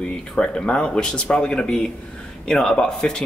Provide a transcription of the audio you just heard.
The correct amount, which is probably going to be, you know, about 15.